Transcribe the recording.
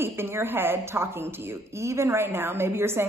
In your head talking to you, even right now. Maybe you're saying,